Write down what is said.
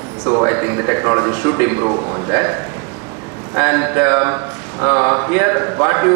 So I think the technology should improve on that. And here what you